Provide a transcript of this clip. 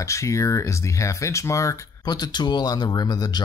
Here is the half-inch mark. Put the tool on the rim of the jar.